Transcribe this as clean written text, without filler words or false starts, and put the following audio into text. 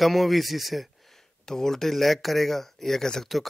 कम हो वीसीसी से तो वोल्टेज लैग करेगा, या कह सकते हो।